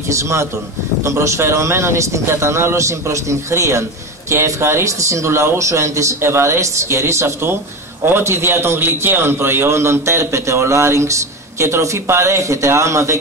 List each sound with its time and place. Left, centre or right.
0.1 s a man's voice: right